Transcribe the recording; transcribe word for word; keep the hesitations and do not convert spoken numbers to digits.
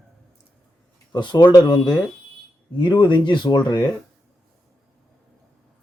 இப்போ ஷோல்டர் வந்து இருபது இன்ச்சு ஷோல்டரு.